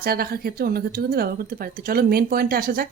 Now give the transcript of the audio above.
আচার রাখার ক্ষেত্রে অন্য ক্ষেত্রে কিন্তু ব্যবহার করতে পারে। তো চলো মেন পয়েন্টে আসা যাক।